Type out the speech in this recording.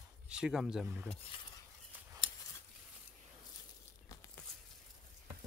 씨감자입니다.